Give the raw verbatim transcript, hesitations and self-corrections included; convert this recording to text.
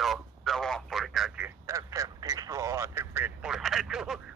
Det var vannpolitiet. Det er femti kilo til port.